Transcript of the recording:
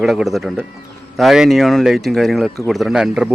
ഇവിടെ കൊടുത്തിട്ടുണ്ട്. താഴെ നിയോണും ലൈറ്റും കാര്യങ്ങളൊക്കെ കൊടുത്തിട്ടുണ്ട്. അണ്ടർ.